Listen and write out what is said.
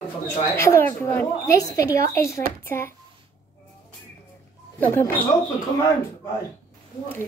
Hello everyone, this video is linked to Open, come round. Bye.